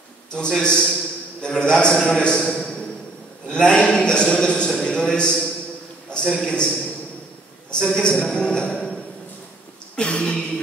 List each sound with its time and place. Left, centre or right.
0.3 s a man's voice: centre
6.2 s a man's voice: centre
6.5 s a man's voice: left
9.9 s a sound: centre